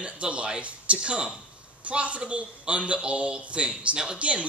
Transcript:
The life to come, profitable unto all things. Now again,